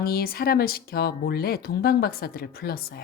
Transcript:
왕이 사람을 시켜 몰래 동방박사들을 불렀어요.